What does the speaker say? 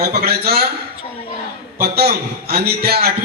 काय पकडायचा? पतंग. आणि त्या आठवी.